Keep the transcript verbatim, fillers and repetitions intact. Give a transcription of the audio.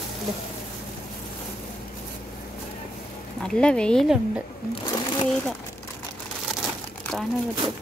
നല്ല വെയിലുണ്ട്, ഭയങ്കര വെയിലാണ്. സാധനം.